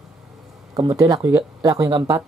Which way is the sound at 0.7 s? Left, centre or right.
Centre.